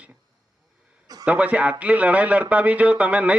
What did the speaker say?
તો પછી આટલી લડાઈ લડતા બી જો તમે નહીં.